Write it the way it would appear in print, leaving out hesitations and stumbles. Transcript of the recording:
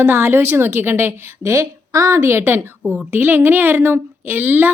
ഒന്ന് ആലോചിച്ച് നോക്കിക്കണ്ടേ. ദേ ആദ്യേട്ടൻ ഊട്ടിയിൽ എങ്ങനെയായിരുന്നു? എല്ലാ